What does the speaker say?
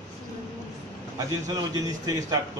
হাচিনসনের ওই যে নিচ থেকে স্টার্ট।